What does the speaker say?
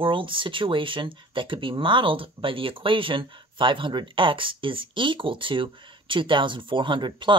World situation that could be modeled by the equation 500x is equal to 2,400